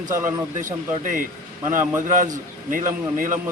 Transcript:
ఉద్దేశంతో మన ముదిరాజ్ నీలం.